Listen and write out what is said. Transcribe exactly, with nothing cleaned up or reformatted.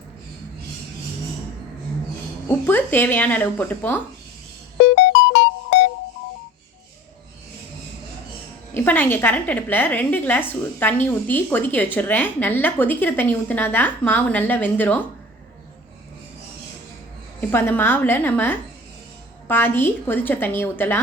உப்பு தேவையான அளவு போட்டுப்போம். இப்போ நான் இங்கே கரண்ட் அடுப்பில் ரெண்டு கிளாஸ் தண்ணி ஊற்றி கொதிக்க வச்சிடுறேன். நல்லா கொதிக்கிற தண்ணி ஊற்றினா தான் மாவு நல்லா வெந்துடும். இப்போ அந்த மாவில் நம்ம பாதி கொதித்த தண்ணியை ஊற்றலாம்.